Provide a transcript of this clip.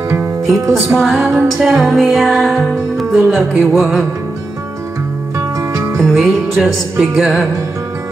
People smile and tell me I'm the lucky one, and we've just begun.